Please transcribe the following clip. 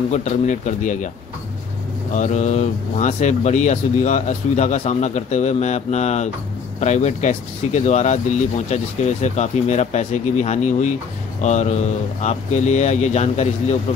उनको टर्मिनेट कर दिया गया और वहाँ से बड़ी असुविधा का सामना करते हुए मैं अपना प्राइवेट टैक्सी के द्वारा दिल्ली पहुँचा, जिसकी वजह से काफ़ी मेरा पैसे की भी हानि हुई। और आपके लिए ये जानकारी इसलिए उपलब्ध।